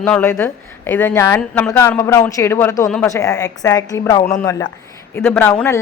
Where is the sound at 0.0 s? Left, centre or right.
Centre.